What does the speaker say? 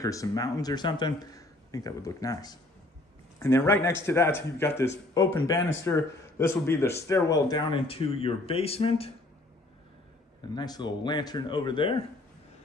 Or some mountains or something. I think that would look nice. And then right next to that, you've got this open banister. This will be the stairwell down into your basement. A nice little lantern over there.